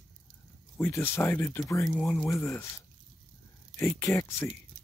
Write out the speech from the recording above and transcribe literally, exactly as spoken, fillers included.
We decided to bring one with us. Hey, Kexi.